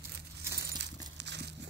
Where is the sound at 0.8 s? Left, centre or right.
Right.